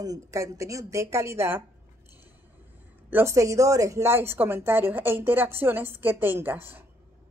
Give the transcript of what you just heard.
contenido de calidad, los seguidores, likes, comentarios e interacciones que tengas.